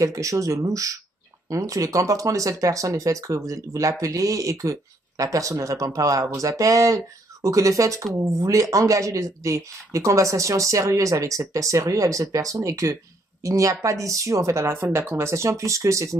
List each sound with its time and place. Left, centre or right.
0.0 s speech: right